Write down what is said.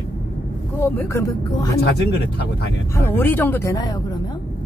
그럼 뭐 자전거를 타고 다녔다. 한 5리 정도 되나요, 그러면?